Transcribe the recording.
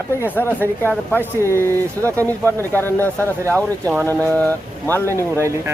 अपेक्षा सरासरी काय आता 500 सुद्धा कमीच पडणार, कारण सरासरी आवरेजच्या मानानं माल नाही निघून राहिली.